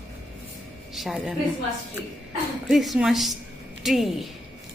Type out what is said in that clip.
সাজানো। Christmas tree.